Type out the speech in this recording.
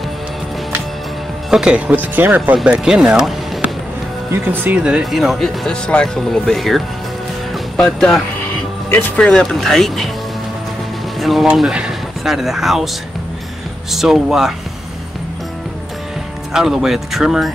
Okay, with the camera plugged back in now, you can see that it, you know, it slacks a little bit here, but it's fairly up and tight and along the side of the house, so it's out of the way of the trimmer.